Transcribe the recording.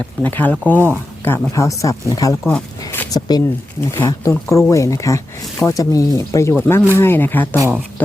นะคะ แล้วก็กาบมะพร้าวสับนะคะ แล้วก็จะเป็นนะคะต้นกล้วยนะคะ ก็จะมีประโยชน์มากมายนะคะ ต่อ